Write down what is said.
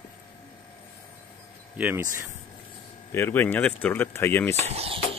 Γέμισε. Περίπου 9 δευτερόλεπτα γέμισε.